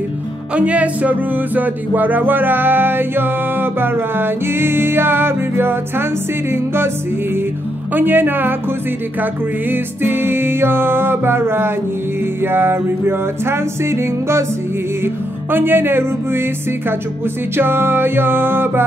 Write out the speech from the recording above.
Onye soro ụzọ dị warawara, yọbara anyị arịrịọ. Tansi dị ngọzi, onye na-akụzi dịka Kristi, yọbara anyị arịrịọ. Tansi dị ngọzi, onye na-erube isi ka Chukwu si chọọ, yọba.